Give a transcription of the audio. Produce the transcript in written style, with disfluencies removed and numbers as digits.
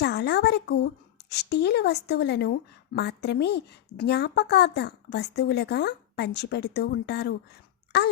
చాలా వరకు స్టీలు వస్తువులను మాత్రమే జ్ఞాపకార్థ వస్తువులుగా పంచిపెడుతూ ఉంటారు.